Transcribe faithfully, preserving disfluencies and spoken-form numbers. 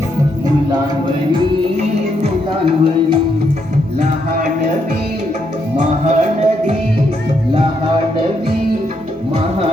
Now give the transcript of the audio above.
मुलांवरी मुलांवरी लहानवी Mahanadi, लहानवी Maha.